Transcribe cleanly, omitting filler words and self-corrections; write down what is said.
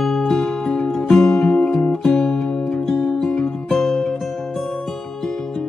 (no speech)